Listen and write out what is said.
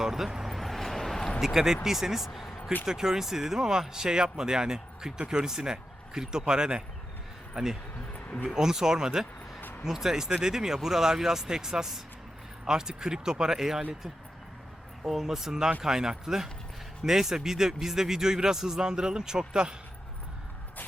Sordu. Dikkat ettiyseniz cryptocurrency dedim ama şey yapmadı yani, cryptocurrency ne? Kripto para ne? Hani onu sormadı. Muhtemelen işte dedim ya, buralar biraz Texas artık kripto para eyaleti olmasından kaynaklı. Neyse, bir de biz de videoyu biraz hızlandıralım. Çok da.